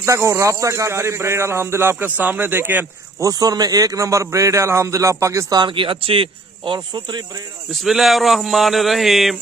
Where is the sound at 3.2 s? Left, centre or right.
Right.